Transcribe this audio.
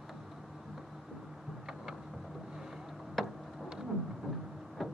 (no speech)